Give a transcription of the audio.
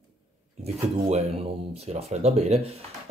Il VT2 non si raffredda bene.